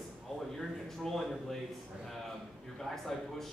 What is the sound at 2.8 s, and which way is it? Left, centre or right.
Speech, centre.